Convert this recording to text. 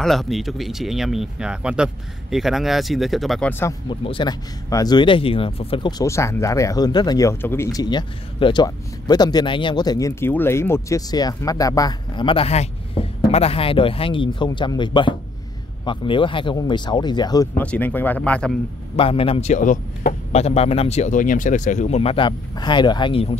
Là hợp lý cho quý vị anh chị anh em mình quan tâm. Thì khả năng xin giới thiệu cho bà con xong một mẫu xe này. Và dưới đây thì phân khúc số sàn giá rẻ hơn rất là nhiều cho quý vị anh chị nhé lựa chọn. Với tầm tiền này anh em có thể nghiên cứu lấy một chiếc xe Mazda 3, Mazda 2 đời 2017, hoặc nếu 2016 thì rẻ hơn, nó chỉ loanh quanh 335 triệu thôi. 335 triệu thôi anh em sẽ được sở hữu một Mazda 2 đời.